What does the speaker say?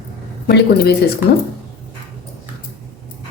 మళ్ళీ కొన్ని వేసేసుకుందాం.